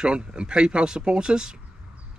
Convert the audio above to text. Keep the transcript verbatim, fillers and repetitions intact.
And PayPal supporters.